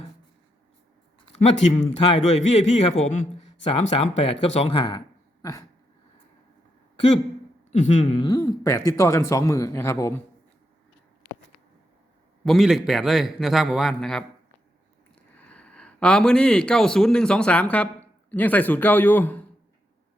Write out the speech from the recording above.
มาทิมท้ายด้วย VIP ครับผม338กับ25อ่ะ คือ อื้อหือ8ติดต่อกัน2มือนะครับผม บ่มีเลข8เลยแนวทางเมื่อวานนะครับ มื้อนี้90123ครับ ยังใส่สูตรเก่าอยู่